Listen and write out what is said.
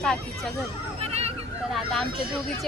काकीच्या घरी. तर आता आमच्या दोघीचे.